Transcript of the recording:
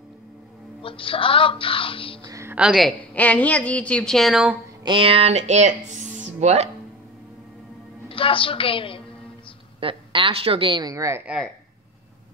What's up? Okay, and he has a YouTube channel, and it's what? It's Astro Gaming. Astro Gaming, right, alright.